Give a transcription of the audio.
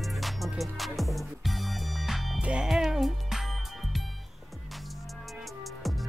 Okay. Damn.